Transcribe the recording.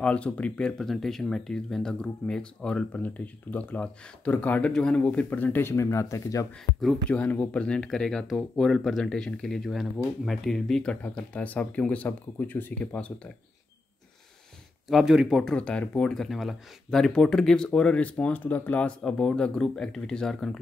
Also prepare presentation material when the group makes oral presentation to the class। तो recorder जो है ना वो फिर प्रेजेंटेशन में बनाता है कि जब ग्रुप जो है ना वो प्रेजेंट करेगा तो ओरल प्रेजेंटेशन के लिए जो है ना वो मटेरियल भी इकट्ठा करता है सब, क्योंकि सबको कुछ उसी के पास होता है। अब जो रिपोर्टर होता है, रिपोर्ट करने वाला, the reporter gives oral response to the class about the group activities or।